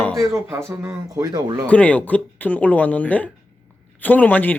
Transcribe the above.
상태로 봐서는 거의 다 올라와. 그래요. 겉은 올라왔는데 손으로 만지니까.